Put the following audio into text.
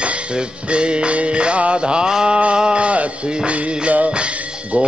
Shri Shri Radha Srila.